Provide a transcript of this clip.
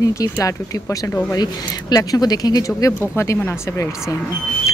की flat 50% of वाली collection को देखेंगे जो कि बहुत ही मुनासिब रेट से हैं।